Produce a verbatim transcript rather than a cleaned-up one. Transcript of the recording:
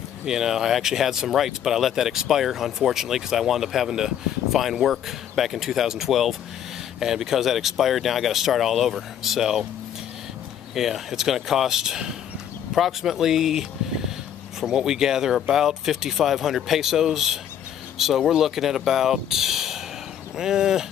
You know, I actually had some rights, but I let that expire, unfortunately, because I wound up having to find work back in two thousand twelve. And because that expired, now I got to start all over. So, yeah, it's going to cost approximately, from what we gather, about fifty-five hundred pesos. So we're looking at about eh,